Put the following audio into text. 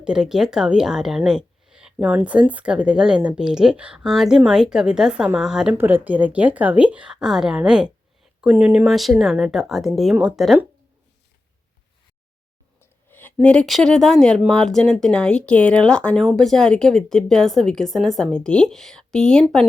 പുറത്തിറക്കിയ കവി ആരാണ്? നോൺസെൻസ് കവിതകൾ എന്ന പേരിൽ ആദ്യമായി കവിതാ സമാഹാരം പുറത്തിറക്കിയ കവി ആരാണ്? കുഞ്ഞുണ്ണിമാഷനാണ് കേട്ടോ അതിന്റെയും ഉത്തരം. നിരക്ഷരതാ നിർമ്മാർജ്ജനത്തിനായി കേരള അനൗപചാരിക വിദ്യാഭ്യാസ വികസന സമിതി PN.